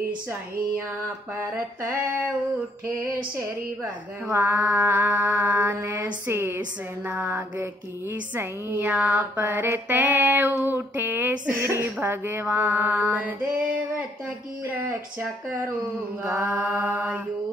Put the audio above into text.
सैया पर तै उठे श्री भगवान। शेष नाग की सैया पर तै उठे श्री भगवान। देवता की रक्षा करूंगा।